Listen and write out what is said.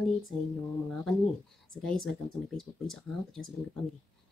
Sa inyong mga paningin. So guys, welcome to my Facebook page account, Just Domingo Family.